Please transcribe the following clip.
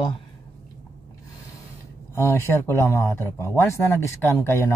Share ko lang mga katropa. Once na nag-scan kayo.